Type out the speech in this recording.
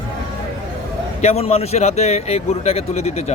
কেমন মানুষের হাতে এই গরুটাকে তুলে দিতে চান?